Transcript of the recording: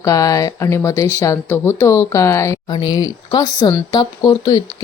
काय आणि मग ते शांत होतो काय, आणि इतका संताप करतो, इतके.